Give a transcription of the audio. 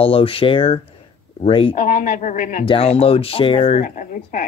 Follow, share, rate. Oh, I'll never remember. Download, share. Every time.